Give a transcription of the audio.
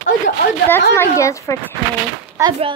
That's my gift for today.